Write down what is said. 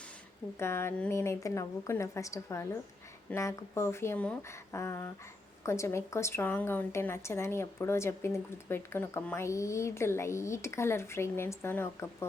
ఇంకా నేనైతే నవ్వుకున్నా. First of all నాకు పర్ఫ్యూము కొంచెం ఎక్కువ స్ట్రాంగ్గా ఉంటే నచ్చదని ఎప్పుడో చెప్పింది గుర్తుపెట్టుకొని ఒక mild light colour ఫ్రేగ్రెన్స్తో ఒక.